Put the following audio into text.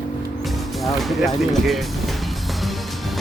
เอาชุดใหญ่นี่ S4K.